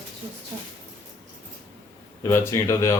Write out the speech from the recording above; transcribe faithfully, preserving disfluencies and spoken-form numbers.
এবার চিনিটা দেওয়া।